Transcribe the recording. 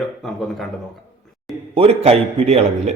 നമുക്കൊന്ന് കണ്ടു നോക്കാം. ഒരു കൈപ്പിടി അളവിൽ.